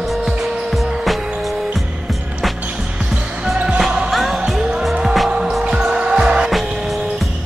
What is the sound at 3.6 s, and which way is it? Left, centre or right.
Basketball bounce, centre.